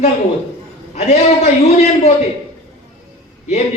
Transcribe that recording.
పోతే, అదే ఒక యూనియన్ పోతే ఏం?